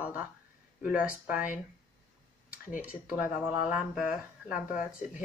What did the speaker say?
Alta ylöspäin, niin sitten tulee tavallaan lämpöä, että sit.